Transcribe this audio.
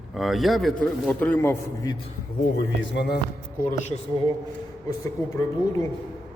Я отримав від Вови Візмана, кореша свого, ось таку приблуду.